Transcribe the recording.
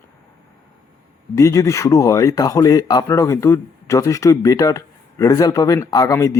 দিয়ে যদি শুরু হয়, তাহলে আপনারাও কিন্তু যথেষ্টই বেটার রেজাল্ট পাবেন আগামী দিন।